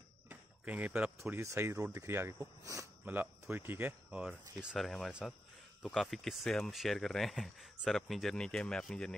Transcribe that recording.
कहीं कहीं पर अब थोड़ी सी सही रोड दिख रही है आगे को, मतलब थोड़ी ठीक है। और ये सर है हमारे साथ, तो काफ़ी किस्से हम शेयर कर रहे हैं, सर अपनी जर्नी के, मैं अपनी जर्नी।